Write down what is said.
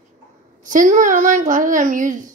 Since my online classes, I'm